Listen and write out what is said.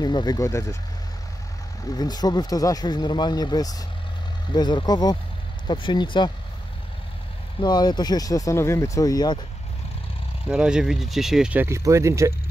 Nie ma wygoda też. Więc szłoby w to zasiąść normalnie bezorkowo ta pszenica. No ale to się jeszcze zastanowimy co i jak. Na razie widzicie się jeszcze jakieś pojedyncze.